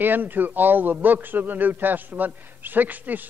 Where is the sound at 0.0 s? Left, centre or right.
Right.